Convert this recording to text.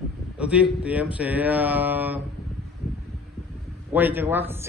Đầu tiên thì em sẽ quay cho các bác.